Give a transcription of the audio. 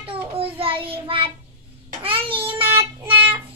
Uzlifat alimat.